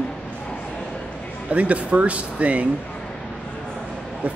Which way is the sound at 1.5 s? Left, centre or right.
Right.